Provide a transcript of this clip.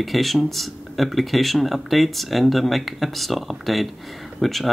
Application updates and a Mac App Store update, which